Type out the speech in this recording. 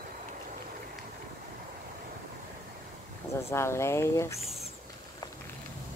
As azaleias.